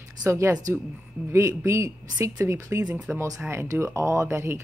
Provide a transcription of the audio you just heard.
So yes, seek to be pleasing to the Most High and do all that he